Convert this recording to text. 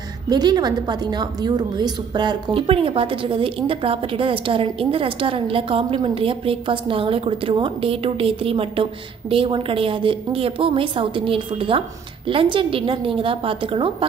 வெளியில் வந்து பார்த்தீங்கன்னா வியூ ரொம்பவே சூப்பராக இருக்கும். இப்போ நீங்கள் பார்த்துட்டு இருக்கிறது இந்த ப்ராப்பர்ட்டியோட ரெஸ்டாரண்ட். இந்த ரெஸ்டாரண்ட்டில் காம்ப்ளிமெண்ட்ரியாக பிரேக்ஃபாஸ்ட் நாங்களே கொடுத்துருவோம். டே 2 டே 3 மட்டும், டே 1 கிடையாது. இங்கே எப்போவுமே south Indian food தான். Lunch and dinner நீங்கள் தான் பார்த்துக்கணும்.